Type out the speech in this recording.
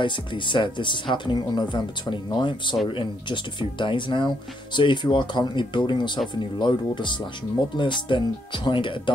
Basically said, this is happening on November 29th, so in just a few days now. So if you are currently building yourself a new load order slash mod list, then try and get it done.